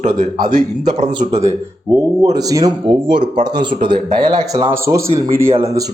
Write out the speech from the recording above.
அது இந்த படம் சுட்டது. ஒவ்வொரு சீனும் ஒவ்வொரு படத்தும் சுட்டது. டயலாக்ஸ் எல்லாம் சோசியல் மீடியாலேருந்து.